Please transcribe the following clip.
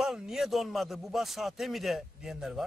Bal niye donmadı, bu bal sahte mi de diyenler var.